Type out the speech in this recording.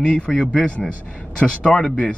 Need for your business, to start a business.